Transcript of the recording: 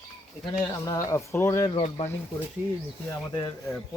এখানে আমরা ফ্লোরের রড বার্নিং করেছি, নিচে আমাদের।